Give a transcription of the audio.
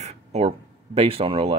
Or based on real life.